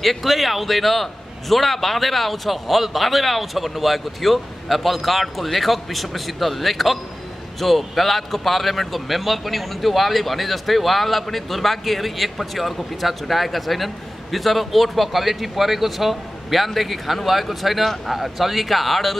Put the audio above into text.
एक्लै आउँदैन, जोडा बाँधेर आउँछ, हल बाँधेर आउँछ भन्नुभएको थियो। एप्पल कार्डको लेखक, विश्वप्रसिद्ध लेखक जो बेलायतको पार्लियामेन्टको मेम्बर पनि हुनुहुन्थ्यो, उहाँले भने जस्तै उहाँलाई पनि दुर्भाग्यहरू एकपछि अर्को पिछा छुटाएका छैनन्। बिचरा ओठमा कलेटी परेको छ, बिहानदेखि खानुभएको छैन, चल्लीका हाडहरू।